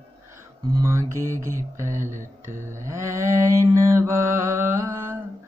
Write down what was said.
මගේ ගෙපැලට ඈ එනවා.